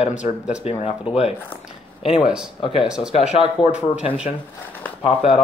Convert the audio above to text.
items that's being raffled away. Anyways, okay, so it's got shock cord for retention. Pop that